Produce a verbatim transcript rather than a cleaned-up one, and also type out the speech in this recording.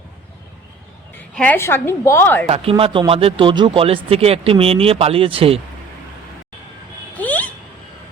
হ্যাঁ সাগ্নিক, বল। কাকিমা, তোমাদের তজু কলেজ থেকে একটি মেয়ে নিয়ে পালিয়েছে। কি?